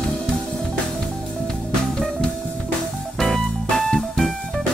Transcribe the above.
(no speech)